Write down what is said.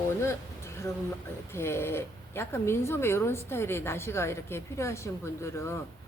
여러분 이렇게 약간 민소매 이런 스타일의 나시가 이렇게 필요하신 분들은.